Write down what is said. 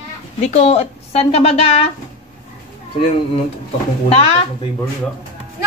Di ko, saan ka baga? So yan, tatlong kulay, Ta? tatlong flavor nila.